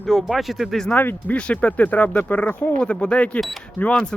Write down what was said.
Відео бачити десь навіть більше п'яти треба буде перераховувати, бо деякі нюанси.